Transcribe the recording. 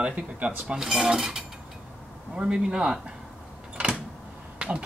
I think I got SpongeBob, or maybe not. I'm